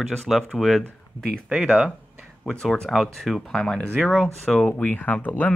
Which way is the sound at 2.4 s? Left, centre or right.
Centre.